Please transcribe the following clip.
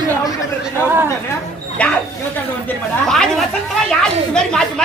அவனுக்கு எப்படி தெரியும்? யார்? இவன் உனக்கு தெரியுமாடா? பாதி வசனத்துல யார் இந்த மாதிரி மாத்தி.